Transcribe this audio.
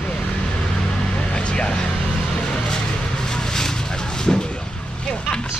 来食啦。来，